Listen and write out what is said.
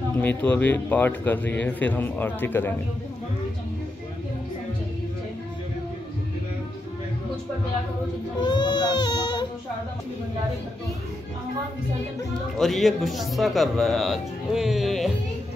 मीतू अभी पाठ कर रही है, फिर हम आरती करेंगे। मुझ पर दया करो, और ये गुस्सा कर रहा है आज।